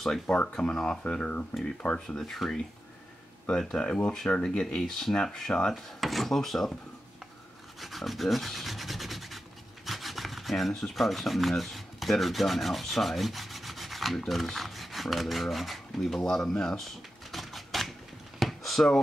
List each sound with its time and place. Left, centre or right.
0.3 s speech: centre
2.0 s speech: centre
3.4 s speech: centre
5.9 s speech: centre
7.8 s rub: centre
18.4 s a sound: centre